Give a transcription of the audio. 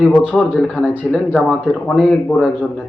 বছর জেলখানায় ছিলেন, জামাতের অনেক বড় একজন নেতা।